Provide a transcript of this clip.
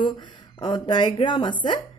Diagram আছে।